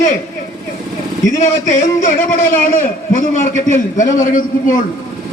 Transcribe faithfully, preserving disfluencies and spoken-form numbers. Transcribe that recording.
ഇതിനകത്ത് എന്ത് ഇടപെടലാണ് പൊതുമാർക്കറ്റിൽ വില വർദ്ധിക്കുമ്പോൾ?